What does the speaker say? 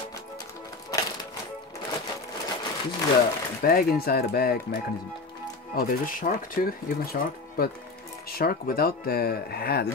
This is a bag inside a bag mechanism. Oh, there's a shark too, even shark, but shark without the head.